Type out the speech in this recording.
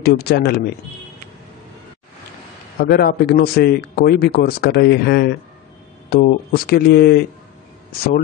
YouTube channel में। अगर आप इग्नू से कोई भी कोर्स कर रहे हैं तो उसके लिए सोल।